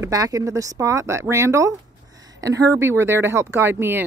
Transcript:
Back into the spot, but Randall and Herbie were there to help guide me in.